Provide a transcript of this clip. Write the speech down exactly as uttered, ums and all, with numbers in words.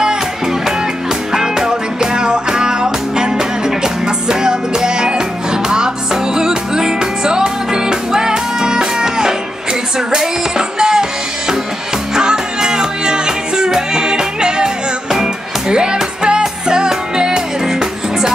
I'm gonna go out and then get myself again. Absolutely talking way. It's a raining man. Hallelujah, it's a raining man. Every specimen.